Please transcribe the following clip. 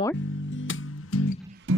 More?